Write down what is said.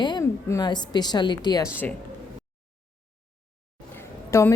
Speciality আসে। Tomato.